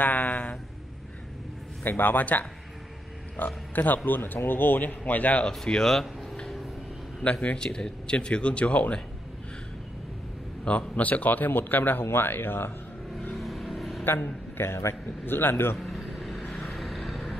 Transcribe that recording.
Cảnh báo va chạm kết hợp luôn ở trong logo nhé. Ngoài ra ở phía đây, quý anh chị thấy trên phía gương chiếu hậu này, đó, nó sẽ có thêm một camera hồng ngoại căn kẻ vạch giữa làn đường.